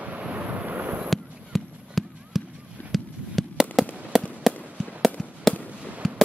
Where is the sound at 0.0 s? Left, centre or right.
Right.